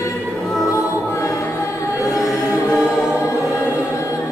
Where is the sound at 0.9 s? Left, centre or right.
Left.